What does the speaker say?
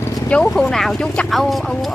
Chú khu nào chú chắc ở.